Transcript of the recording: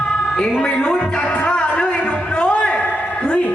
เอ็งไม่รู้จักข้าเลยหนุ่มน้อย เฮ้ย